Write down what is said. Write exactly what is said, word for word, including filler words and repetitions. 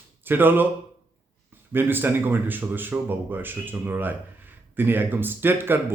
সেটা হলো BNP standing কমিটির সদস্য বাবু গয়েশ্বরচন্দ্র রায়, তিনি একদম স্টেট কার্ড।